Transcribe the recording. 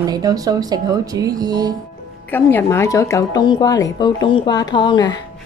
嚟到素食好主意，今日買咗嚿冬瓜嚟煲冬瓜湯啊！